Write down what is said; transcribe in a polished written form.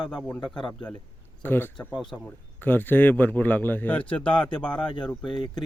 अर्धा बोंड खराब झाले सततच्या पावसामुळे. खर्चही भरपूर लागला असेल. खर्च 10 ते 12 हजार रुपये एकरी.